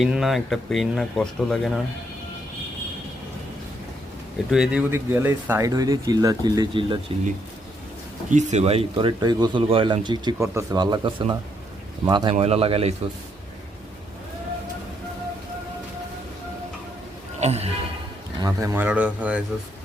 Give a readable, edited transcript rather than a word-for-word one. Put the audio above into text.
না একটা পেইন না, কষ্ট লাগে না? একটু এদিক ওদিক গেলেই সাইড হইলেই চিল্লা চিল্লি চিল্লা চিল্লি। কিসে ভাই, তোর একটু গোসল করাইলাম, চিকচিক করতেছে, ভাল লাগতেছে না, মাথায় ময়লা লাগাইলাইছস, মাথায় ময়লাটা ফেলাইছস।